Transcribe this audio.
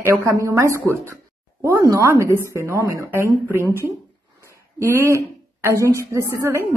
É o caminho mais curto. O nome desse fenômeno é imprinting e a gente precisa lembrar.